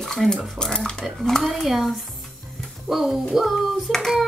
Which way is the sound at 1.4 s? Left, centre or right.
Centre.